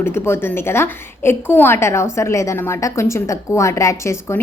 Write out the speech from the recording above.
ఉడికిపోతుంది కదా, ఎక్కువ వాటర్ అవసరం లేదనమాట. కొంచెం తక్కువ వాటర్ యాడ్ చేసుకొని.